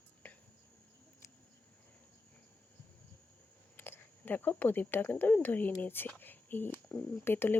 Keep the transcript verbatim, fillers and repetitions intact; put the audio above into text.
দেখো প্রদীপটা কিন্তু আমি ধরিয়ে নিয়েছি। এই পেতলের।